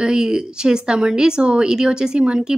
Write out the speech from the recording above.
చేస్తామండి. సో ఇది వచ్చేసి మనకి.